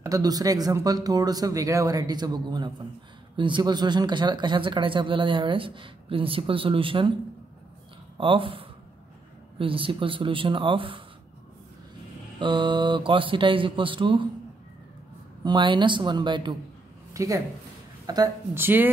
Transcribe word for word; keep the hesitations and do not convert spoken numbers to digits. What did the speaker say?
आता दुसरं एक्झाम्पल थोडंसं वेगळ्या व्हरायटीचं बघू म्हणून आपण. प्रिन्सिपल सोल्युशन कशा कशाचं काढायचं आपल्याला यावेळेस? Principal solution of principal solution of cos theta is equals to minus one by two. ठीक आहे. आता जे.